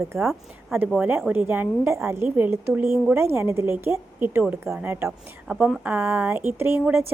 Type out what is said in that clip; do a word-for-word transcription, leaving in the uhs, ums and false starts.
കൊടുക്കുക. അതുപോലെ ഒരു രണ്ട് അല്ലി വെളുത്തുള്ളിയും കൂടെ ഞാനിതിലേക്ക് ഇട്ട് കൊടുക്കുകയാണ് കേട്ടോ. അപ്പം ഇത്രയും കൂടെ.